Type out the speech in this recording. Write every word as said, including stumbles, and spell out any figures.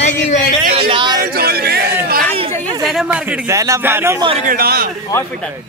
चाहिए ज़ैनब मार्केट की। Zainab market. Zainab market, हाँ। और फिर।